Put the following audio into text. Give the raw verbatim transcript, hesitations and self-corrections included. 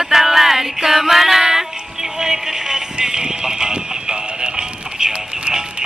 Tak lari kemana?